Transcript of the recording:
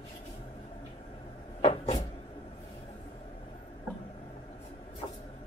(no speech)